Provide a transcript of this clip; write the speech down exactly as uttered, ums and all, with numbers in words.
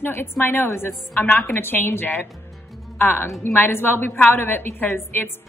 No, it's my nose. It's, I'm not gonna change it. Um, you might as well be proud of it because it's